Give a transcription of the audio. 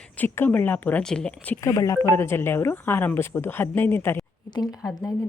ಚಿಕ್ಕಬಳ್ಳಾಪುರ ಜಿಲ್ಲೆ, ಚಿಕ್ಕಬಳ್ಳಾಪುರದ ಜಿಲ್ಲೆಯವರು ಆರಂಭಿಸ್ಬೋದು 15ನೇ ತಾರೀಕು, ಈ ತಿಂಗಳ 15ನೇ.